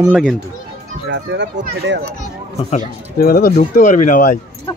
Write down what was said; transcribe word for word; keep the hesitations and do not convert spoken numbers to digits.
না কিন্তু রাত্রেবেলা পথ ফেটে যাবে। রাত্রেবেলা তো ঢুকতে পারবি না ভাই।